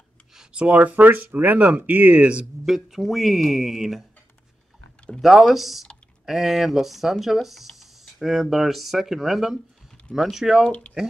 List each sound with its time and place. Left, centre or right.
0.5 s speech: centre
2.6 s speech: centre
5.2 s speech: centre